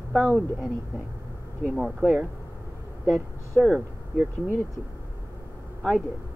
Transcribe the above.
Found anything, to be more clear, that served your community? I did.